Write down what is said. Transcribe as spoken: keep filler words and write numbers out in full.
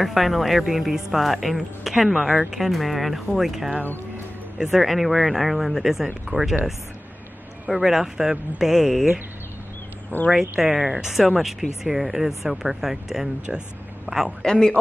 Our final Airbnb spot in Kenmare, Kenmare, and holy cow, is there anywhere in Ireland that isn't gorgeous? We're right off the bay, right there. So much peace here. It is so perfect and just wow. And the